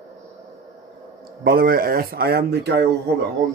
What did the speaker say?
By the way, yes, I am the guy who